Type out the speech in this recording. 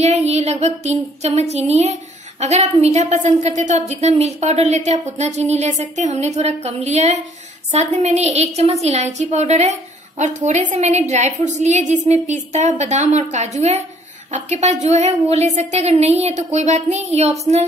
ये लगभग 3 चम्मच चीनी है। अगर आप मीठा पसंद करते हैं तो आप जितना मिल्क पाउडर लेते हैं आप उतना चीनी ले सकते हैं, हमने थोड़ा कम लिया है। साथ में मैंने 1 चम्मच इलायची पाउडर है और थोड़े से मैंने ड्राई फ्रूट्स लिए जिसमें पिस्ता, बादाम और काजू है। आपके पास जो है वो ले सकते हैं, अगर नहीं है तो कोई बात नहीं, ये ऑप्शनल।